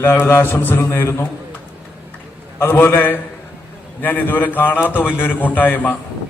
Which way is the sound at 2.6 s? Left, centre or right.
Left.